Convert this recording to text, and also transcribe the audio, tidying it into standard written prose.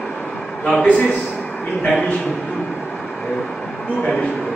Now this is in dimension 2, two-dimensional.